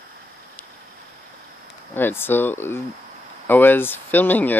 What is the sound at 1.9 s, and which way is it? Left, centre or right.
Speech, centre.